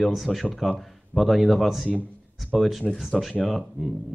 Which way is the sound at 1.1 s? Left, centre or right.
Left.